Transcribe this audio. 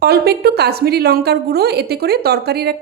অল্প একটু কাশ্মীরি লঙ্কার গুঁড়ো, এতে করে তরকারির।